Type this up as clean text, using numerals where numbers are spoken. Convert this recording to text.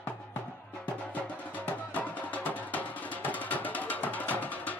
(no speech)